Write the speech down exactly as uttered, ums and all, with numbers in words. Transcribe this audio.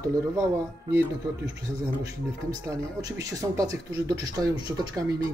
Tolerowała. Niejednokrotnie już przesadzałem rośliny w tym stanie. Oczywiście są tacy, którzy doczyszczają szczoteczkami.